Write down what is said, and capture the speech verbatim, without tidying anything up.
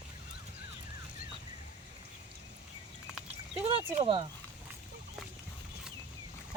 তুই কোথায় যাচ্ছিস বাবা?